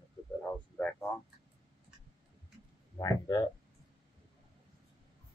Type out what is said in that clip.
Put that housing back on. Line it up.